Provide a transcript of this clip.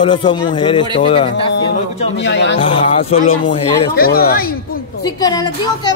Solo son mujeres todas. Ah, solo mujeres todas. Si querés, les digo que